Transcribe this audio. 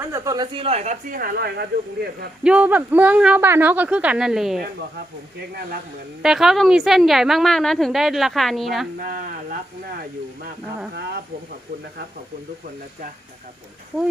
มันจะต้นละ400ครับ400-500ครับอยู่กรุงเทพครับ อยู่แบบเมืองเฮาบ้านเฮาก็คือกันนั่นแหละ แม่นบอกครับผมเค้กน่ารักเหมือน แต่เขาต้องมีเส้นใหญ่มากๆนะ ถึงได้ราคานี้นะ บ้านน่ารักน่าอยู่มากครับ อ่าฮะ ครับ ผมขอบคุณนะครับ ขอบคุณทุกคนนะจ๊ะนะครับผม อุ้ย